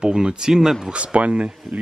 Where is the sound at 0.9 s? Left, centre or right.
Right.